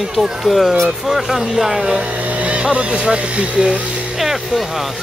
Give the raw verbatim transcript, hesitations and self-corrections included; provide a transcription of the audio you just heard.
Tot uh, voorgaande jaren hadden de Zwarte Pieten erg veel haast.